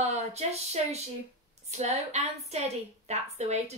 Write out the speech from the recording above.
Just shows you, slow and steady, that's the way to